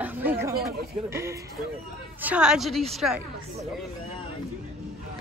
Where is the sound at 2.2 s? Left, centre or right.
Centre.